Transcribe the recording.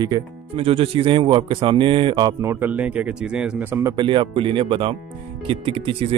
ठीक है। इसमें जो जो चीज़ें हैं वो आपके सामने आप नोट कर लें क्या क्या चीज़ें हैं इसमें। सब में पहले आपको लेने बादाम, कितनी कितनी चीज़ें।